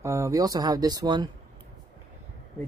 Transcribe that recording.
We also have this one.